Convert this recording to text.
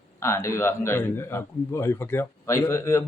എന്റെ വിവാഹം കഴിഞ്ഞു. വൈഫൊക്കെയോ? വൈഫ്.